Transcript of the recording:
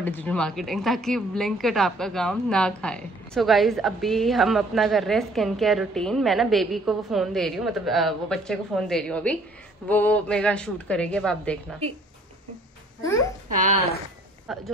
Digital marketing, ताकि Blinkit आपका काम ना खाए। सो गाइज अभी हम अपना कर रहे हैं skin care routine. मैं ना बेबी को वो फ़ोन दे रही हूँ, मतलब वो बच्चे को फ़ोन दे रही हूँ अभी, वो मेरा शूट करेगी, अब आप देखना। हाँ। जो।